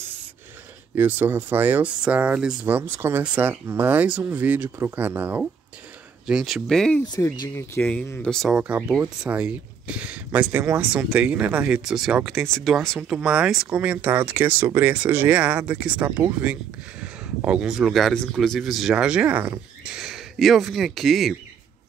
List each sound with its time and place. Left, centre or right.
0.9 s speech: right
2.6 s speech: right
6.2 s speech: centre
6.7 s speech: centre
7.2 s speech: left
8.5 s speech: centre
10.5 s speech: right
10.8 s speech: centre
11.8 s speech: centre
13.1 s speech: centre
14.6 s speech: right
14.9 s speech: right; by 21.4 s centre